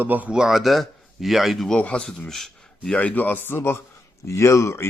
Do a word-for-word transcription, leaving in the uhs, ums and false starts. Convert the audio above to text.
Bak vaade ya'idu vav hasfetmiş. Ya'idu aslı bak yev'idu.